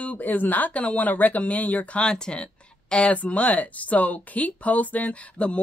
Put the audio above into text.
Is not going to want to recommend your content as much. So keep posting. The more